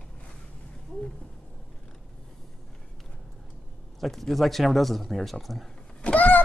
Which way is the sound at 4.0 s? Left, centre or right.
Centre.